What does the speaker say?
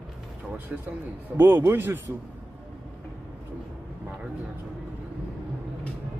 저거 실수한 게 있어. 뭔 실수? 좀 말하기가 좀.